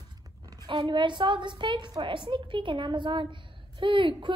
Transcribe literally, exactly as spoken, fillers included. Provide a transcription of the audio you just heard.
And where I saw this page for a sneak peek in Amazon. Hey, quick.